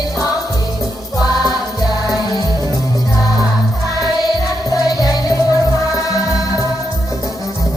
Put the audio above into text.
ท้องถิ่นกว้างใหญ่ ชาติไทยนั้นเคยใหญ่ในบุรพา